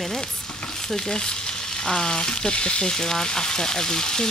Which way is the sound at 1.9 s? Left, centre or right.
Left.